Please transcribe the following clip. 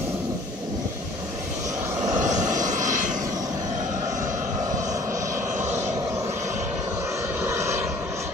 (no speech)